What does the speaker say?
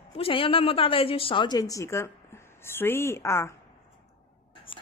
不想要那么大的就少剪几根，随意啊。